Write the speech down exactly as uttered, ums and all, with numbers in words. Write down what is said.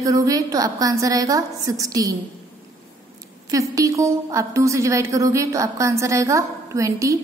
करोगे तो आपका आंसर आएगा सिक्सटीन। फिफ्टी को आप टू से डिवाइड करोगे तो आपका आंसर आएगा ट्वेंटी।